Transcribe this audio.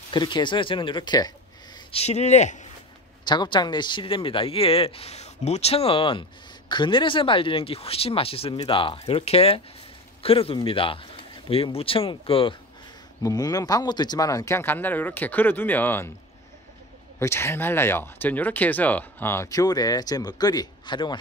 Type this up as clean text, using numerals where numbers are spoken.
그렇게 해서 저는 이렇게 실내, 작업장 내 실내입니다. 이게 무청은 그늘에서 말리는 게 훨씬 맛있습니다. 이렇게 걸어둡니다. 이 무청 뭐 묶는 방법도 있지만 그냥 간단하게 이렇게 걸어두면 여기 잘 말라요. 저는 이렇게 해서 겨울에 제 먹거리 활용을.